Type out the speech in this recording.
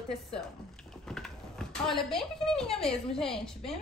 Proteção. Olha, bem pequenininha mesmo, gente. Bem